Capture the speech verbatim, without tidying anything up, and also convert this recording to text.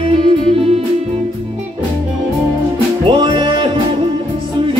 我的魂随。